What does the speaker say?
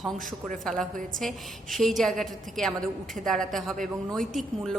ধ্বংস করে ফেলা হয়েছে। সেই জায়গাটা থেকে আমাদের উঠে দাঁড়াতে হবে এবং নৈতিক মূল্য।